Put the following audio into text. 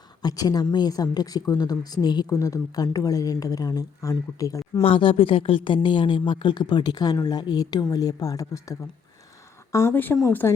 അച്ഛൻ അമ്മയെ സംരക്ഷിക്കുന്നതും സ്നേഹിക്കുന്നതും കണ്ടു വളരേണ്ടവരാണ് ആൺകുട്ടികൾ. മാതാപിതാക്കൾ തന്നെയാണ് മക്കൾക്ക് പഠിക്കാനുള്ള ഏറ്റവും വലിയ പാഠപുസ്തകം. ആവേശം.